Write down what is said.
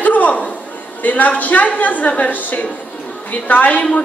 Петро, ти навчання завершив. Вітаємо.